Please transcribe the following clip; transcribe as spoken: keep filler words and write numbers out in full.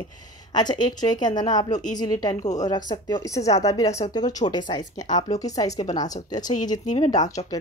अच्छा, एक ट्रे के अंदर ना आप लोग इजीली टेन को रख सकते हो, इससे ज़्यादा भी रख सकते हो अगर छोटे साइज़ के, आप लोग किस साइज़ के बना सकते हो। अच्छा, ये जितनी भी मैं डार्क चॉकलेट।